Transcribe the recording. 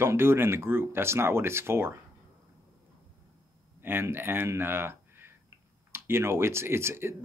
Don't do it in the group. That's not what it's for. And you know, it's.